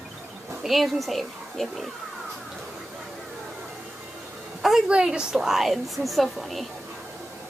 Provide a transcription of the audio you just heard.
The game's been saved. Yippee. I like the way he just slides. It's so funny.